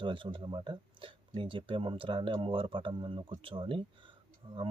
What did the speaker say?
ఉంటుందన్నమాట. నేను చెప్పే మంత్రాన్ని అమ్మవారి పటం ముందు కూర్చొని.